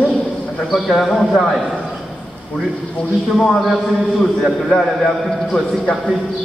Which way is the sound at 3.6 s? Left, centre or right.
Centre.